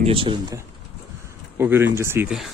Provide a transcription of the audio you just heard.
Geçirildi. Bu birincisiydi.